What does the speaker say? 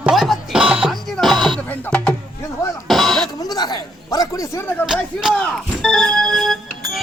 ஓய்வத்தி அஞ்சி வேண்டும். இது போதும். எனக்கு முன்பதாக வரக்கூடிய சீடர்கள் சீடா.